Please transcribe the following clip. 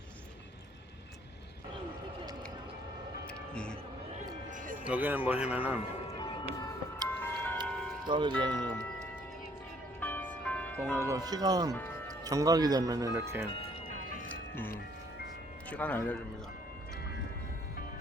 여기는 보시면은 저기 뒤에 있는 공에서 시간 정각이 되면은 이렇게 시간을 알려줍니다.